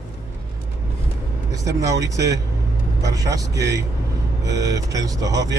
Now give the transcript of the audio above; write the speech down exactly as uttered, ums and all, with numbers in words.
Jestem na ulicy Warszawskiej w Częstochowie.